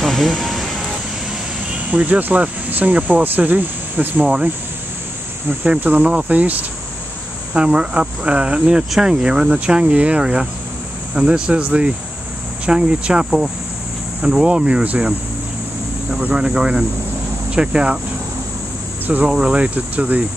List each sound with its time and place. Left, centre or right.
0.0 s music: centre
0.5 s vehicle: centre
1.9 s speech: right
5.7 s speech: right
7.5 s speech: centre
16.3 s speech: centre
19.2 s speech: right